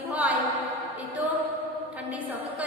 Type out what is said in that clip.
હોય એ તો ઠંડી સહન.